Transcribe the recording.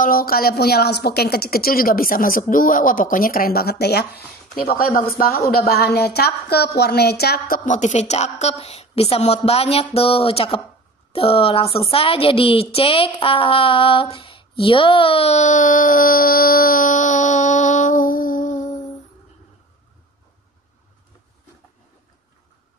Kalau kalian punya lunchbox yang kecil-kecil juga bisa masuk dua. Wah, pokoknya keren banget deh ya. Ini pokoknya bagus banget, udah bahannya cakep, warnanya cakep, motifnya cakep, bisa muat banyak tuh, cakep tuh. Langsung saja di check out. Yo.